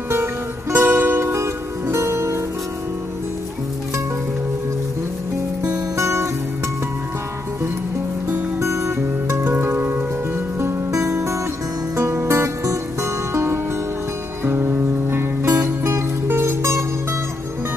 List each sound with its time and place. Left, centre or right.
0.1 s music: right
5.9 s music: right
8.5 s music: right
9.4 s music: right
10.6 s music: right